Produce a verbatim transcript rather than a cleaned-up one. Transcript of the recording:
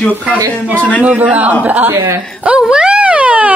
Move around. Yeah. Oh, wow!